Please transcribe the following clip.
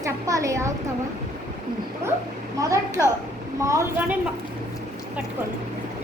చెప్పాలి, ఆగుతావా? ఇప్పుడు మొదట్లో మామూలుగానే పట్టుకోండి.